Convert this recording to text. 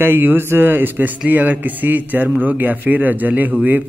का use specially अगर किसी चर्म रोग या फिर जले हुए।